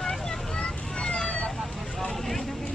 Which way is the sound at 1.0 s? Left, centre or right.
Left.